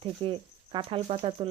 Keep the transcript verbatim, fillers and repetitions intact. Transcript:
থেকে কাঁঠাল পাতা তোলা।